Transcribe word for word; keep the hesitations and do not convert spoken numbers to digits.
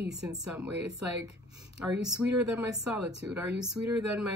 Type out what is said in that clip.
Peace in some way. It's like, are you sweeter than my solitude? Are you sweeter than my